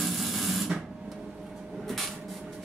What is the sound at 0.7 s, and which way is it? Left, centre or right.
Cupboard open or close, centre.